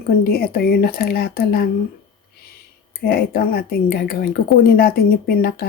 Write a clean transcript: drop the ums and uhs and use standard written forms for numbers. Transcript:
Kundi ito yung nasa lata lang. Kaya ito ang ating gagawin. Kukunin natin yung pinaka